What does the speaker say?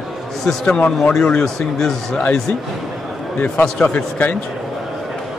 System on module using this IC, the first of its kind.